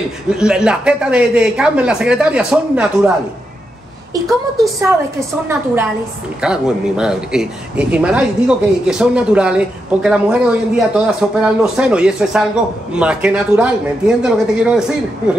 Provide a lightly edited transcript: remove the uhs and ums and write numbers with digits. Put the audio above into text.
Las tetas de Carmen, la secretaria, son naturales. ¿Y cómo tú sabes que son naturales? Me cago en mi madre. Y Maray, digo que son naturales porque las mujeres hoy en día todas se operan los senos y eso es algo más que natural. ¿Me entiendes lo que te quiero decir?